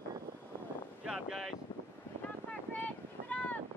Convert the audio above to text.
Good job, guys. Good job, Park Ridge. Keep it up.